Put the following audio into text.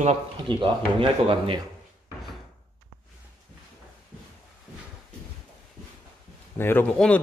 수납하기가 용이할 것 같네요. 네, 여러분 오늘.